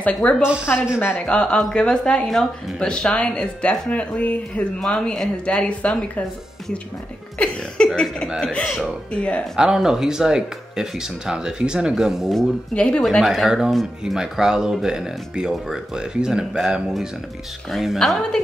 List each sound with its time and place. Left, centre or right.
0.0 s speech: centre
0.9 s a woman's voice: left
1.2 s speech: centre
7.4 s speech: centre
9.6 s speech: centre
12.4 s speech: centre
13.2 s a woman's voice: centre
17.9 s a woman's voice: centre